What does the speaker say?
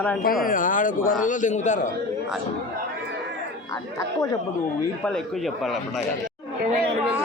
ఆడ గొర్రెల్లో దిగుతారు. అది తక్కువ చెప్పదు, 1000 రూపాయలు ఎక్కువ చెప్పాలి అప్పుడు.